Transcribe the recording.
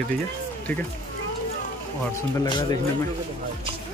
ठीक है, और सुंदर लग रहा है देखने में।